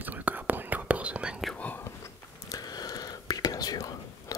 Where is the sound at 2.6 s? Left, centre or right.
Left.